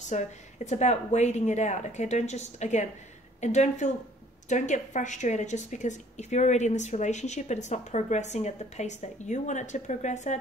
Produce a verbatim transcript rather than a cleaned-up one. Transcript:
So it's about waiting it out, okay? Don't just, again, and don't feel, don't get frustrated just because if you're already in this relationship and it's not progressing at the pace that you want it to progress at.